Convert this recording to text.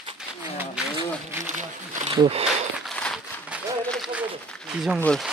কি জঙ্গল।